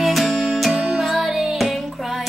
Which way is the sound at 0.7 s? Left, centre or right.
Centre.